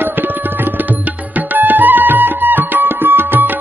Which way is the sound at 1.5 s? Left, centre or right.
Right.